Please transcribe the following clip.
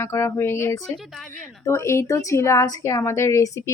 করা হয়ে গিয়েছে। তো এই তো ছিল আজকে আমাদের রেসিপি।